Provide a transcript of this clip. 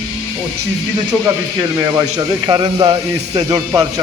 O çizgi de çok hafif gelmeye başladı. Karın da işte dört parça.